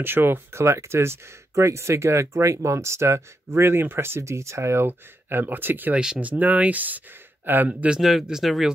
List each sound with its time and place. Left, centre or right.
0.0 s speech: right
0.6 s speech: right
4.2 s speech: right
4.8 s speech: right
5.9 s speech: centre
6.2 s speech: right
8.0 s speech: centre